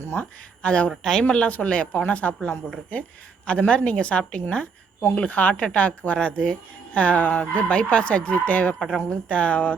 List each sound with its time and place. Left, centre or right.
0.0 s speech: left
0.6 s speech: left
0.9 s speech: centre
1.2 s speech: left